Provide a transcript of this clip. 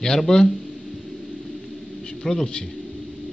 Iarbă și producție.